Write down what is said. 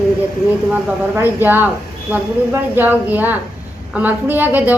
যে তুমি তোমার বাবার বাড়ি যাও, তোমার ফুড়ির বাড়ি যাও, গিয়া আমার ফুড়ি আগে।